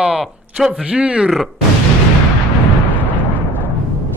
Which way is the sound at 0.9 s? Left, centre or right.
Right.